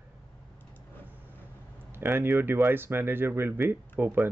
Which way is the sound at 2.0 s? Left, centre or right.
Right.